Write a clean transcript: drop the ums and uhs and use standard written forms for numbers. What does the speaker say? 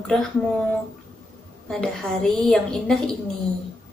Anugerah-Mu pada hari yang indah ini.